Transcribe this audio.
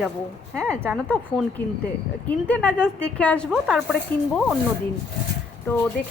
যাব। হ্যাঁ, জানো তো, ফোন কিনতে, কিনতে না, জাস্ট দেখে আসবো, তারপরে কিনবো অন্য দিন। তো দেখে।